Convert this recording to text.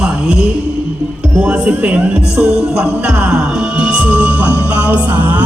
มัย บ่ว่าสิเป็นสู่ขวัญนาค สู่ขวัญบ่าวสา